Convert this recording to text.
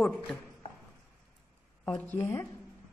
और ये है।